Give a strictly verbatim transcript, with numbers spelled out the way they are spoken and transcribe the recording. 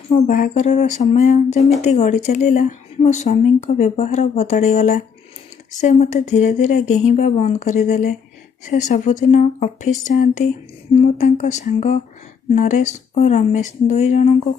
ମୋ ବାହାଘରର ସମୟ ଯେମିତି ଗଡ଼ି ଚାଲିଲା, ମୋ ସ୍ୱାମୀଙ୍କ ବ୍ୟବହାର ବଦଳିଗଲା। ସେ ମୋତେ ଧୀରେ ଧୀରେ ଗେହିଁବା ବନ୍ଦ କରିଦେଲେ। ସେ ସବୁଦିନ ଅଫିସ ଯାଆନ୍ତି। ମୁଁ ତାଙ୍କ ସାଙ୍ଗ ନରେଶ ଓ ରମେଶ ଦୁଇ ଜଣଙ୍କୁ।